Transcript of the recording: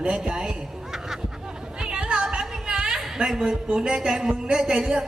แน่ใจ ไม่งั้นรอแป๊บนึงนะ ไม่มึงกูแน่ใจมึงแน่ใจเรื่อง